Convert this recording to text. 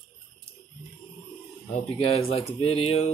I hope you guys liked the video.